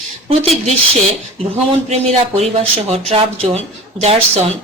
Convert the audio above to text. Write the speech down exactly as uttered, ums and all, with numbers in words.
প্রতি গ্রীষ্মে ভ্রমণপ্রেমীরা পরিবারসহ ট্রাবজোন, জারসন।